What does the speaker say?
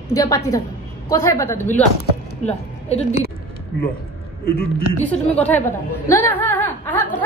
দিয়া, পাতি থাকা, কথাই পাতা তুমি। লোৱা লোৱা, এইটো দি লোৱা, এইটো দি দিছো, তুমি কথাই পাতা। নাই নাই, আহা আহা আহা, কথা।